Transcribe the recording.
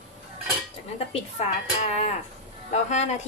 จากนั้นจะปิดฝาค่ะ เรา5 นาที